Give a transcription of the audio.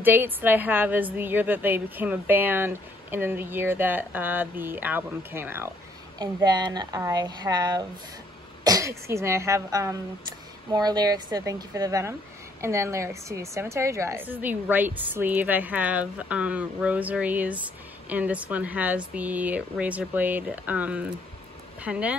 Dates that I have is the year that they became a band, and then the year that the album came out. And then I have, excuse me, I have more lyrics to Thank You for the Venom, and then lyrics to Cemetery Drive. This is the right sleeve. I have rosaries, and this one has the razor blade pendant.